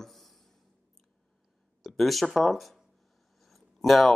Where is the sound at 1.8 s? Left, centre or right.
Centre.